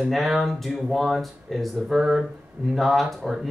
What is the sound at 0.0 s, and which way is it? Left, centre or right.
Speech, centre.